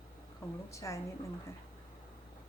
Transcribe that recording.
ของลูกชายนิดนึงค่ะ